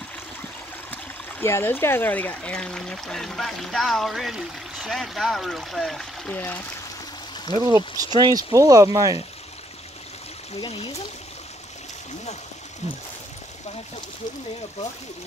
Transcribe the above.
Yeah, those guys already got air in them. They're fine. It's about to die already. Shad die real fast. Yeah. That little stream's full of them, ain't it? We gonna use them? No. If I had something to put them in a bucket.